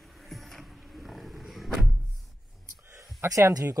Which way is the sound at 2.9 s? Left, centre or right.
Right.